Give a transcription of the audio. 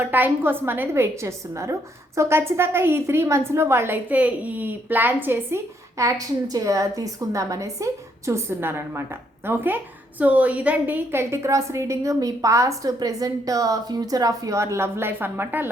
Time కోసం అనేది wait చేస్తున్నారు. సో ఖచ్చితంగా ఈ 3 మంత్స్లో వాళ్ళైతే ఈ ప్లాన్ చేసి యాక్షన్ తీసుకుందామనేసి చూస్తున్నారనమాట. ఓకే, సో ఇదండి Celtic cross reading, me past, present, future of your love life అనమాట.